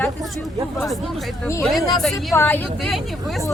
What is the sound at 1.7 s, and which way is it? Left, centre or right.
Speech, centre.